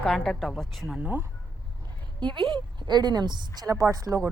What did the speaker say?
Contact అవ్వచ్చు నన్ను. ఇవి ఎడినమ్స్ చిన్న పార్ట్స్లో కూడా.